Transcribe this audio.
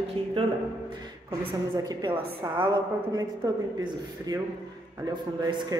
Quinto andar. Começamos aqui pela sala, o apartamento todo em piso frio. Ali ao fundo à esquerda.